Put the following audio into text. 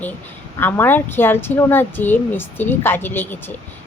আমার আর খেয়াল ছিল না যে মিস্ত্রি কাজে লেগেছে।